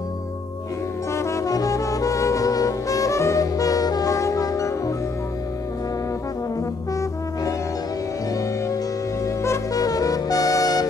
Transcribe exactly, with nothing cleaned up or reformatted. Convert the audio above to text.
(no speech)